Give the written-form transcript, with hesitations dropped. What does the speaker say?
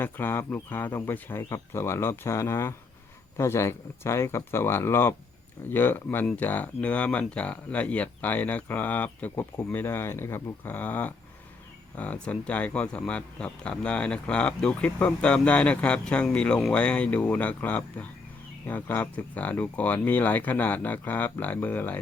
นะครับ ลูกค้าต้องไปใช้กับสว่านรอบช้านะ ถ้าใช้กับสว่านรอบเยอะมันจะเนื้อมันจะละเอียดไปนะครับ จะควบคุมไม่ได้นะครับ ลูกค้า สนใจก็สามารถสอบถามได้นะครับ ดูคลิปเพิ่มเติมได้นะครับ ช่างมีลงไว้ให้ดูนะครับ นะครับ ศึกษาดูก่อนมีหลายขนาดนะครับ หลายเบอร์หลาย